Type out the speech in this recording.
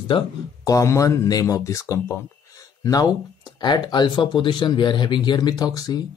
The common name of this compound. Now at alpha position we are having here methoxy.